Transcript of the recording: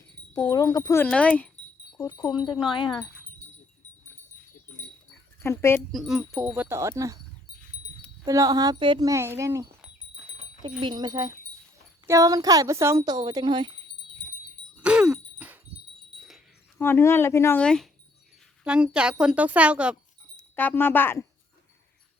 ปูลงกับพื้นเลย ขุดคุ้มจักหน่อยค่ะ คันเป็ดผูบ่ตอดนะ ไปเลาะหาเป็ดแม่อีกได้นี่ จักบินไปใช่ เจ้าว่ามันขายไปสองโตบ่จักหน่อย ฮอดเฮือนแล้วพี่น้องเอ้ย หลังจากฝนตกเช้ากับกลับมาบ้าน